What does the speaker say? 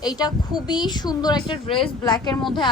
এইটা খুবই সুন্দর একটা ড্রেস, ব্ল্যাকের মধ্যে।